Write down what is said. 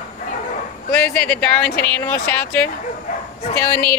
Blue's at the Darlington Animal Shelter, still in need.